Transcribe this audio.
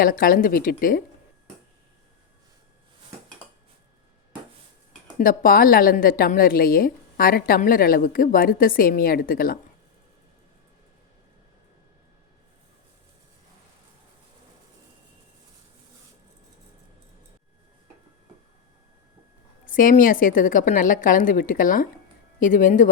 கலந்து விட்டுட்டு இந்த பால் அளந்த டம்ளர்லேயே அரை டம்ளர் அளவுக்கு வறுத்த சேமியா எடுத்துக்கலாம். சேமியா சேர்த்ததுக்கப்புறம் நல்லா கலந்து விட்டுக்கலாம். இது வெந்து.